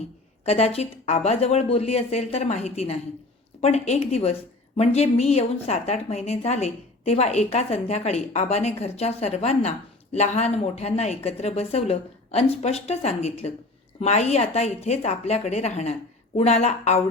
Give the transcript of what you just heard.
कदाचित आबाजवळ बोलली असेल तर माहिती नाही. पण एक दिवस, म्हणजे मी येऊन 7-8 महिने झाले, तेव्हा एका संध्याकाळी आबाने घरच्या सर्वांना, लहान मोठ्यांना एकत्र बसवलं अन स्पष्ट सांगितलं, माई आता इथेच आपल्याकडे राहणार. कुणाला आवडेल.